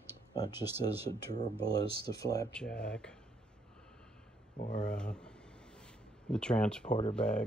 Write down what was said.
Just as durable as the Flapjack or the transporter bag.